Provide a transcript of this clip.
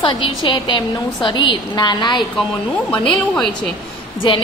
સજીવ છે તેમનું શરીર નાના એકમોનું બનેલું હોય છે, જેને